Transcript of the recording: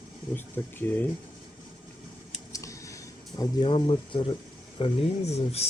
Ось такий. А діаметр лінзи.